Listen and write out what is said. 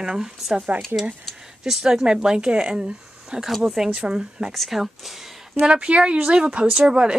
Random stuff back here. Just like my blanket and a couple things from Mexico. And then up here I usually have a poster, but